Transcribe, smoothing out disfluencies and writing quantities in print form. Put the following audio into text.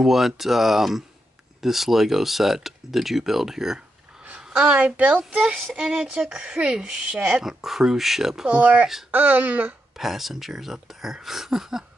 What this Lego set did you build here? I built this and it's a cruise ship. A cruise ship. For passengers up there.